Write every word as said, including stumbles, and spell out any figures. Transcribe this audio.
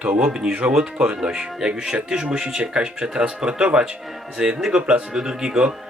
To obniża odporność. Jak już się też musicie kaś przetransportować z jednego placu do drugiego,